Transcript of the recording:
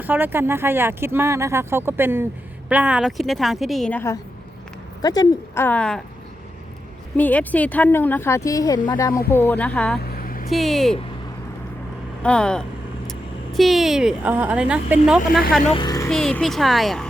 เขาแล้วกันนะคะ อย่าคิดมากนะคะเขาก็เป็นปลาเราคิดในทางที่ดีนะคะ ก็จะ มี FC ท่านหนึ่งนะคะ ที่เห็นมาดามโพนะคะ ที่ อะไรนะเป็นนกนะคะ นกที่พี่ชายอ่ะ